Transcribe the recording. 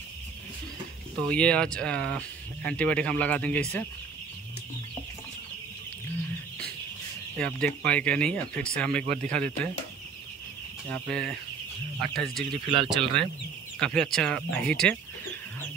तो ये आज एंटीबायोटिक हम लगा देंगे इसे। ये आप देख पाए क्या नहीं, अब फिर से हम एक बार दिखा देते हैं। यहाँ पे 28 डिग्री फ़िलहाल चल रहे हैं, काफ़ी अच्छा हीट है।